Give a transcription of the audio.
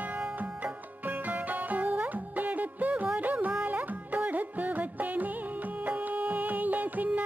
பூவை எடுத்து ஒரு மாலை தொடுத்து வச்சேனே என் சின்ன.